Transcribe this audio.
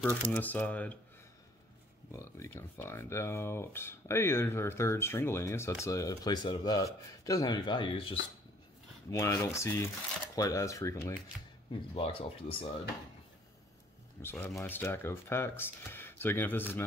From this side, but we can find out. Hey, there's our third Stranglegasp. That's a playset of that. Doesn't have any value, it's just one I don't see quite as frequently. Move the box off to the side. So I have my stack of packs. So again, if this is